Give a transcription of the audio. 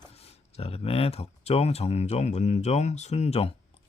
자, 그다음에 덕종, 정종, 문종, 순종.